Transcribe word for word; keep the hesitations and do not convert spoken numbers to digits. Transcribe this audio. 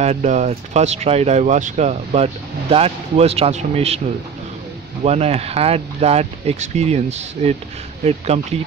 Had uh, first tried ayahuasca, but that was transformational. When I had that experience, it it completely.